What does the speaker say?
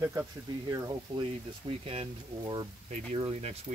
Pickup should be here hopefully this weekend or maybe early next week.